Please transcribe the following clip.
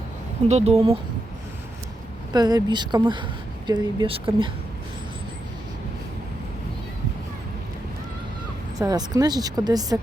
Додому. Перебіжками. Зараз книжечку десь.